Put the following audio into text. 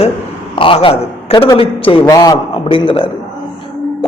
ஆகாது, கெடுதலை செய்வான் அப்படிங்கிறாரு.